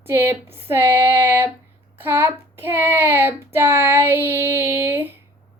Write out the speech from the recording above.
เจ็บแสบคับแคบใจ